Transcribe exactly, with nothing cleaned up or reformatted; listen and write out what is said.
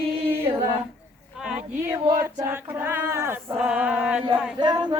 А дівоча краса, як.